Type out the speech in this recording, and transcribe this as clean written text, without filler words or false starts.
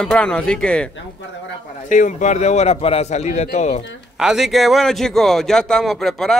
Temprano, así que sí, un par de horas para salir de todo. Así que bueno, chicos, ya estamos preparados.